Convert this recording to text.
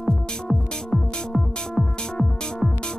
(no speech)